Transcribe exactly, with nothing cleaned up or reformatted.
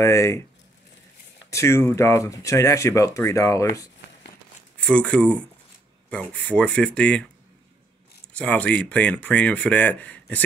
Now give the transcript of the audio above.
Two dollars and some change, actually about three dollars. Fuku, about four fifty. So obviously you're paying a premium for that. And see.